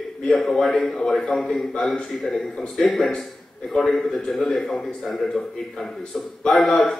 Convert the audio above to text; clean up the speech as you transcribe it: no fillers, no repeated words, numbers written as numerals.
We are providing our accounting balance sheet and income statements according to the general accounting standards of 8 countries. So by and large,